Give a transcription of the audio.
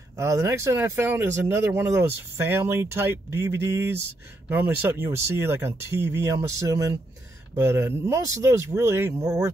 The next thing I found is another one of those family type DVDs. Normally something you would see like on TV, I'm assuming. But most of those really ain't worth